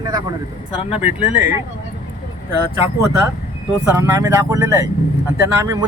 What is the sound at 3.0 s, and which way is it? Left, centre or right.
Speech, centre.